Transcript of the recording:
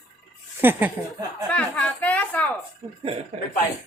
ป้าทาแต่เช้า ไม่ไป